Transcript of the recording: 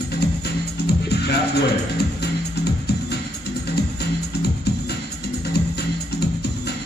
Halfway.